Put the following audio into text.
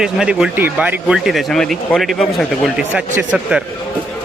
मध्ये गोल्टी, बारीक गोल्टी त्याच्यामध्ये. क्वालिटी बघू शकता गोल्टी, 770.